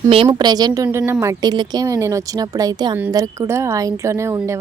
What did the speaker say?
మేము ప్రజెంట్ ఉంటున్న మట్టిల్లుకే నేను వచ్చినప్పుడు అయితే అందరికి కూడా ఆ ఇంట్లోనే ఉండే.